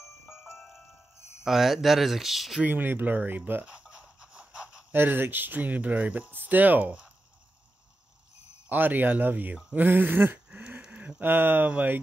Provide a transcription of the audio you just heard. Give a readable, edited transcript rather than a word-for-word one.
That is extremely blurry, but... That is extremely blurry, but still. Audie, I love you. Oh my